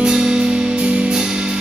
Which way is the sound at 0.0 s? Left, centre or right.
Centre.